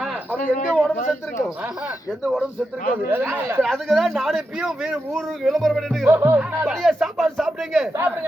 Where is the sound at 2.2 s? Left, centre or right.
Centre.